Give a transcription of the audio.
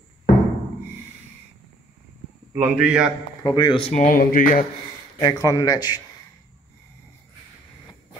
Laundry yard, probably a small laundry yard, aircon latch.